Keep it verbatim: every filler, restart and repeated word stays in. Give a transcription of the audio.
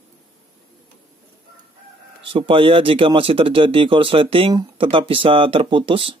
Supaya jika masih terjadi korsleting tetap bisa terputus.